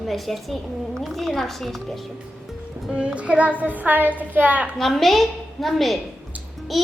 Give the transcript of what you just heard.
Myśleć, nigdzie nam się nie śpieszy. Chyba te fajne takie. Na my, na my.